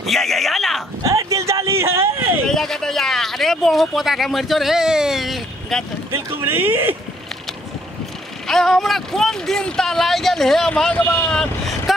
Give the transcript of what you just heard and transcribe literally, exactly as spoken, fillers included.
या या या ना ए दिल जाली है। दैया के दैया, अरे बोहो पोता के मर जो रे। दिल कुमरी। आइ हमरा कोन दिन ता लागि गेल हे भगवान।